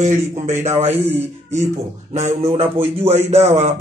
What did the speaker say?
Kweli kumbe dawa hii ipo, na unapoijua hii dawa.